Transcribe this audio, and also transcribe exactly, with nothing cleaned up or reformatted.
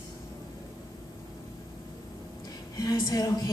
And I said, okay.